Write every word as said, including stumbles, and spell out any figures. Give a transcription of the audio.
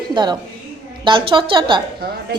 দাঁড়াও, ডাল চচ্চাটা।